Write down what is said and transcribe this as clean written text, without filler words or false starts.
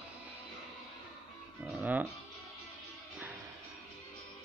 Voilà.